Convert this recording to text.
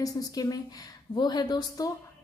इस नुस्खे में, वो है दोस्तों।